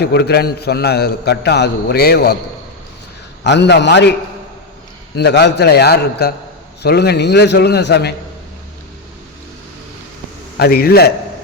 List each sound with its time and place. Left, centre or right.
0.0 s a man's voice: left
3.4 s a man's voice: left
5.1 s a man's voice: left
10.6 s a man's voice: left